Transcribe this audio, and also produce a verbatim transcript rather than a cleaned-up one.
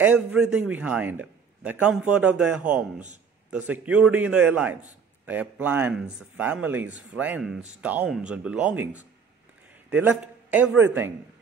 Everything behind, the comfort of their homes, the security in their lives, their plans, families, friends, towns, and belongings. They left everything.